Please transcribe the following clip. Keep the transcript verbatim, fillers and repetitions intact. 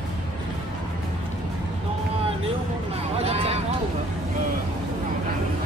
Nó nếu nó nào nó giám sát nó luôn hả? Ừ.